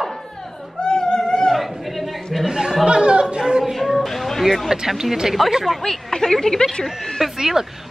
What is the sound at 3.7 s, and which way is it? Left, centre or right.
Music, centre.